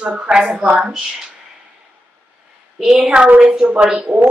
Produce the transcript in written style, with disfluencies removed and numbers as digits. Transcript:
A crescent lunge. Inhale, lift your body all